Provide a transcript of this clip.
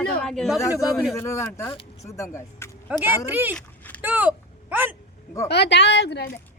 Bablu, Bablu. తెలియదంట, చూద్దాం guys. Okay, 3, 2, 1. Go. తాగాలి.